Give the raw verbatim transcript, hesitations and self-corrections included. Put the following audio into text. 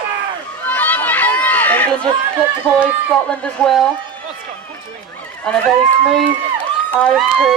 England just clipped boys, Scotland as well. And a very smooth Irish.